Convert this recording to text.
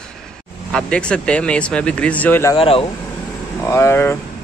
आप देख सकते हैं मैं इसमें अभी ग्रीस जो है लगा रहा हूँ और।